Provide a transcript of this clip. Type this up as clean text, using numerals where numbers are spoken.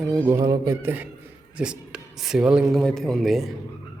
గుహలోకి అయితే జస్ట్ శివలింగం అయితే ఉంది.